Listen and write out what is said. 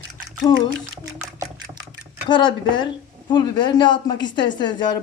Tuz, karabiber, pul biber, ne atmak isterseniz yani.